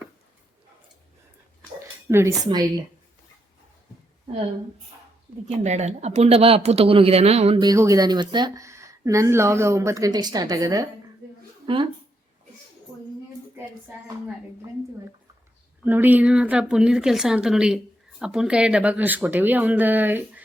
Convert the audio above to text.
ನೋಡಿ ಸ್ಮೈಲ್. ಇದಕ್ಕೇನು ಬೇಡ ಅಲ್ಲ. ಅಪ್ಪನ ಡಬ್ಬ ಅಪ್ಪು ತೊಗೊಂಡೋಗಿದ್ದಾನ, ಅವ್ನು ಬೇಗ ಹೋಗಿದ್ದಾನೆ ಇವತ್ತು. ನನ್ನ ಲಾಗ್ 9 ಗಂಟೆಗೆ ಸ್ಟಾರ್ಟ್ ಆಗದ. ಹಾಂ. ಪುಣ್ಯದ ಕೆಲಸ ಹಂಗೆ ಮಾಡಿದ್ರಂತ ಇವತ್ತು. ನೋಡಿ, ಏನಂತ ಪುಣ್ಯದ ಕೆಲಸ ಅಂತ ನೋಡಿ. ಅಪ್ಪನ ಕೈ ಡಬ್ಬ ಕಳಿಸ್ಕೊಟ್ಟೇವಿ. ಅವಂದು.